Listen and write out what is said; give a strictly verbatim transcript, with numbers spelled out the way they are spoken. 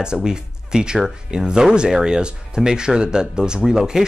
That we feature in those areas to make sure that, that those relocation